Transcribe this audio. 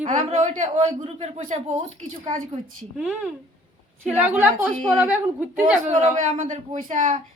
আর আমরা ওইটা ওই গ্রুপের পয়সা বহুত কিছু কাজ করছি। ছেলেগুলা পৌষ পরবে এখন ঘুরতে যাবে। পৌষ পরবে আমাদের পয়সা।